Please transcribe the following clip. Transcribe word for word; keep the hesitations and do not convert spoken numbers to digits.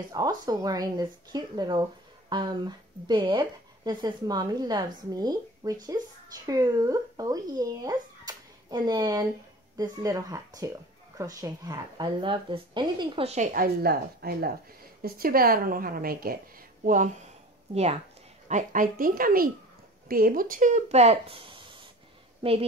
Is also wearing this cute little um, bib that says Mommy Loves Me, which is true. Oh yes. And then this little hat too, crochet hat. I love this. Anything crochet, I love. I love. It's too bad I don't know how to make it. Well, yeah. I, I think I may be able to, but maybe.